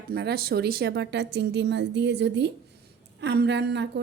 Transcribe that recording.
আপনারা সরিষা বাটা চিংড়ি মাছ দিয়ে যদি আম রান্না।